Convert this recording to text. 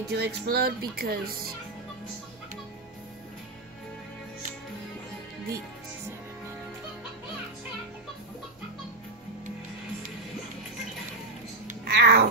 To explode because the ow.